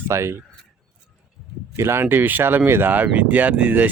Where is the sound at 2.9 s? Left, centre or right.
Right.